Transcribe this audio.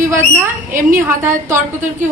বিবাদ না, এমনি হাতাহাতি তর্কতর্কি।